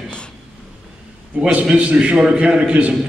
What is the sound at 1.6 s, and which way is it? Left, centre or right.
A man's voice, centre.